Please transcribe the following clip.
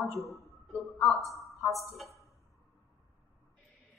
Module, loop out positive.